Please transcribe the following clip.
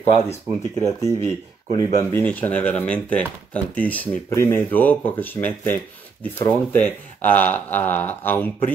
Qua di spunti creativi con i bambini ce n'è veramente tantissimi, prima e dopo, che ci mette di fronte a un prima.